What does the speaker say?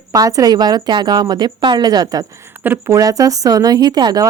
5 रविवार त्या गावामध्ये पाळले जातात. तर पोळ्याचा सणही त्या गावात.